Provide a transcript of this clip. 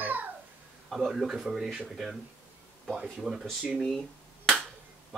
I'm not looking for a relationship again. But if you want to pursue me,